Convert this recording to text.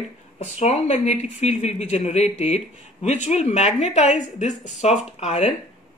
A strong magnetic field will be generated which will magnetize this soft iron.